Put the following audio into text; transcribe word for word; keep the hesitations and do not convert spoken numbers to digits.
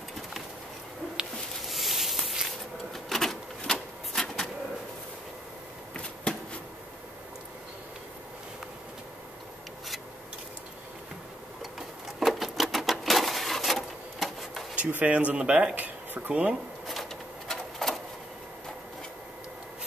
Two fans in the back for cooling.